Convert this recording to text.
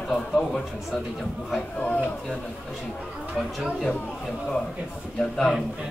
To taub koj tseem xav tias cas kuv hais koj lawm thiab na, tab sis qhov tseeb tiag kuv qhia koj yav tag los.